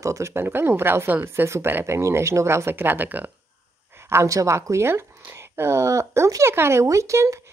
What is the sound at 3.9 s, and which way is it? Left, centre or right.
Speech, right.